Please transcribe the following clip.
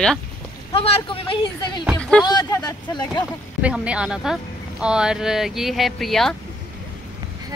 हमारे को भी वहीं से मिलके बहुत ज्यादा अच्छा लगा। पे हमने आना था। और ये है प्रिया।